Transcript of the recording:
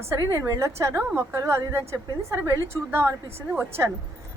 సరే నేను వెళ్ళొచ్చాను, మొక్కలు అది ఇది అని చెప్పింది. సరే వెళ్ళి చూద్దాం అనిపించింది, వచ్చాను.